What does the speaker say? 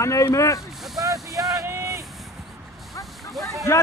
Aannemen. Naar buiten, Jari! Ja.